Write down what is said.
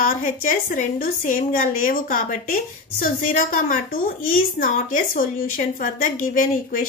RHS రెండు సేమ్గా లేవు కాబట్టి so 0, 2 is not a solution for the given equation.